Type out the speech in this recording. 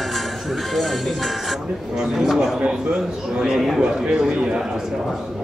Ouais, mais nous, après, oui, à ça.